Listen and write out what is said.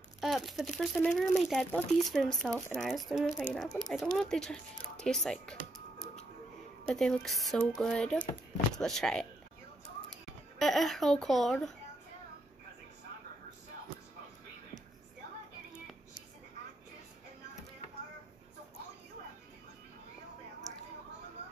For the first time ever, my dad bought these for himself, and I asked him if I could have one. I don't know what they taste like, but they look so good. So let's try it. It is so cold.